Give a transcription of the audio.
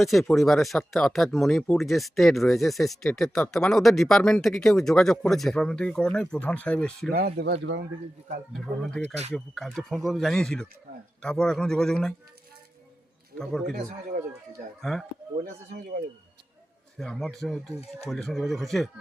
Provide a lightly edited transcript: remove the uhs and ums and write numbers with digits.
হয়েছে পরিবারের সাথে, অর্থাৎ মণিপুর যে স্টেট রয়েছে সেই স্টেটের তত্ত্ব, মানে ওদের ডিপার্টমেন্ট থেকে কেউ যোগাযোগ করেছে? ডিপার্টমেন্ট থেকে করে নাই, প্রধান সাহেব এসেছিল। ডিপার্টমেন্ট থেকে কালকে ফোন করে জানিয়েছিল, তারপর এখনো যোগাযোগ নাই। তারপর কিছু, হ্যাঁ, সে আমার সঙ্গে তো কৈলাসের সঙ্গে যোগাযোগ হচ্ছে।